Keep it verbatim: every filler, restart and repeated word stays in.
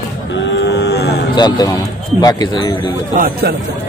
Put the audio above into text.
चालतंय मामा, बाकीचं व्हिडिओ घेतो. हा, चला चला.